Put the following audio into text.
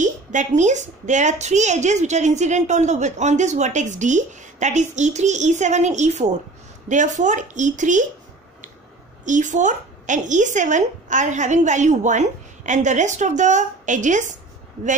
That means there are three edges which are incident on this vertex D, that is E3, E7 and E4. Therefore E3, E4 and E7 are having value 1 and the rest of the edges